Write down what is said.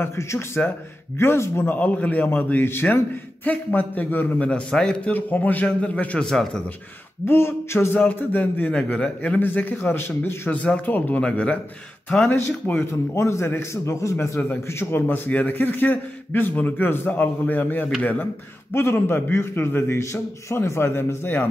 Küçükse göz bunu algılayamadığı için tek madde görünümüne sahiptir, homojendir ve çözeltidir. Bu çözelti dendiğine göre, elimizdeki karışım bir çözelti olduğuna göre tanecik boyutunun 10 üzeri eksi 9 metreden küçük olması gerekir ki biz bunu gözle algılayamayabilelim. Bu durumda büyüktür dediği için son ifademizde yanlış.